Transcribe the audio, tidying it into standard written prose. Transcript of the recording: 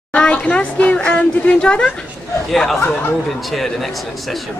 Hi, can I ask you, did you enjoy that? Yeah, I thought Morgan chaired an excellent session.